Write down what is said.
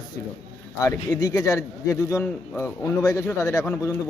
ছিল। আর এদিকে যে দুজন অন্য বাইকে ছিল তাদের এখনও পর্যন্ত।